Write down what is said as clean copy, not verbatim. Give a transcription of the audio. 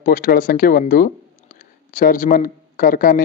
ಪೋಸ್ಟ್ಗಳ ಸಂಖ್ಯೆ 1. ಚಾರ್ಜ್ಮನ್ ಕಾರ್ಖಾನೆ.